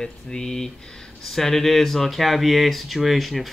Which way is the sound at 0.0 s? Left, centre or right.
Centre.